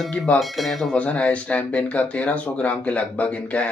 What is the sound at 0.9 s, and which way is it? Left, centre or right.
A man's voice, left.